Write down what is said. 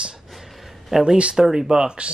At least 30 bucks.